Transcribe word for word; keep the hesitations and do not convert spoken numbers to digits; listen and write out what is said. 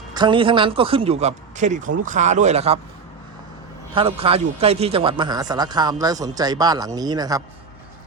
ทั้งนี้ทั้งนั้นก็ขึ้นอยู่กับเครดิตของลูกค้าด้วยแหละครับ ถ้าลูกค้าอยู่ใกล้ที่จังหวัดมหาสารคามและสนใจบ้านหลังนี้นะครับ